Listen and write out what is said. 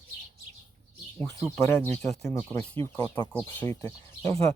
Усю передню частину кросівка отак обшити. Це вже.